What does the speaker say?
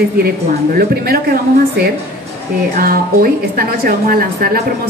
Les diré cuándo. Lo primero que vamos a hacer hoy, esta noche vamos a lanzar la promoción.